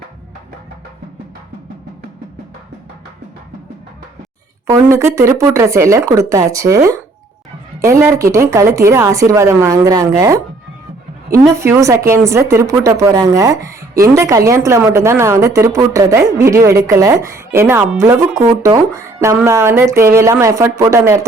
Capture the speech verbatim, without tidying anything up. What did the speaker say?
பொண்ணுக்கு திருப்பூட்டுற சேலை கொடுத்தாச்சு. எல்லார்கிட்டையும் கழுத்தீர ஆசீர்வாதம் வாங்குறாங்க. இன்னும் ஃபியூ செகண்ட்ஸில் திருப்பூட்ட போகிறாங்க. இந்த கல்யாணத்தில் மட்டும்தான் நான் வந்து திருப்பூட்டுறதை வீடியோ எடுக்கலை. ஏன்னா அவ்வளவு கூட்டம். நம்ம வந்து தேவையில்லாமல் எஃபர்ட் போட்டு அந்த இடத்துல.